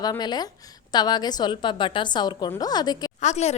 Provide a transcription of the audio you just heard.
ಮೇಲೆ ತವಾಗೆ ಸ್ವಲ್ಪ ಬಟರ್ ಸವರ್ಕೊಂಡು ಅದಕ್ಕೆ ಆಗಲೇ.